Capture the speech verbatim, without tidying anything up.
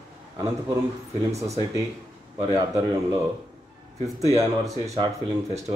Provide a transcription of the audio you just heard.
Anantapuram film society వారి ఆధ్వర్యంలో fifth anniversary short film festival.